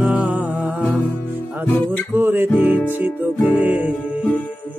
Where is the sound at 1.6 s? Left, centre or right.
Left.